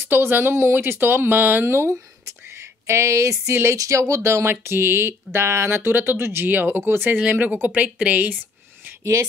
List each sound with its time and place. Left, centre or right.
0.1 s speech: right
1.7 s speech: right
3.7 s speech: right
7.2 s speech: right
9.0 s speech: right